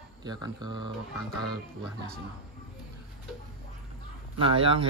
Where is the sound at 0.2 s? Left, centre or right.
Centre.